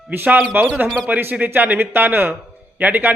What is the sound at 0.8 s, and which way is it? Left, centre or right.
Speech, centre.